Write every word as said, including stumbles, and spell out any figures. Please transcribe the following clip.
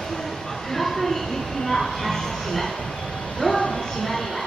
熊取行きが発車します。ドアが閉まります。